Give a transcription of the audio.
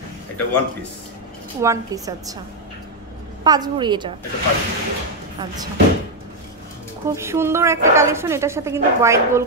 এটা one piece. One piece, আচ্ছা। 5 ভরি এটা। এটা 5 ভরি। আচ্ছা, খুব সুন্দর একটা কালেকশন। এটার সাথে কিন্তু হোয়াইট গোল্ড।